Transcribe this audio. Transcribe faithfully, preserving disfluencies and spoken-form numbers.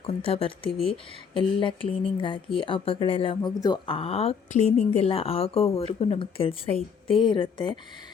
ಮಾಡ್ಕೊತ ಬರ್ತೀವಿ. ಎಲ್ಲ ಕ್ಲೀನಿಂಗ್ ಆಗಿ ಹಬ್ಬಗಳೆಲ್ಲ ಮುಗಿದು ಆ ಕ್ಲೀನಿಂಗೆಲ್ಲ ಆಗೋವರೆಗೂ ನಮಗೆ ಕೆಲಸ ಇದ್ದೇ ಇರುತ್ತೆ.